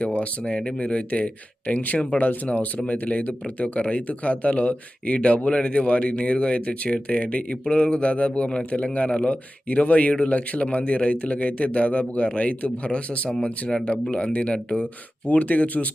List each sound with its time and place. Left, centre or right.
0.0 s speech: left